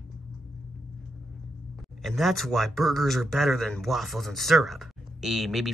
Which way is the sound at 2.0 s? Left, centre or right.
Centre.